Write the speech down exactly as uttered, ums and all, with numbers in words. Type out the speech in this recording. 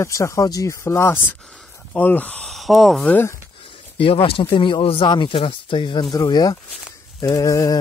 Przechodzi w las olchowy. I ja właśnie tymi olzami teraz tutaj wędruję.